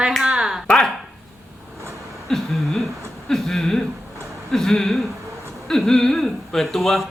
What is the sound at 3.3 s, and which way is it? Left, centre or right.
Speech, centre.